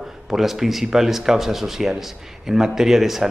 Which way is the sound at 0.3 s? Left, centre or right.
Centre.